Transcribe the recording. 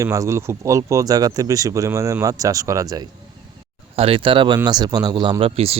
এই মাছগুলো খুব অল্প জায়গাতে বেশি পরিমাণে মাছ চাষ করা যায়। আর এই তারাবাইম মাছের পোনাগুলো আমরা পিস।